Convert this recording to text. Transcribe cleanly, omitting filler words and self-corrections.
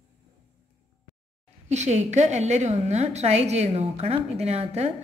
ഈ ഷേക്ക് എല്ലാവരും ഒന്ന് ട്രൈ ചെയ്ത് നോക്കണം. ഇതിനകത്ത്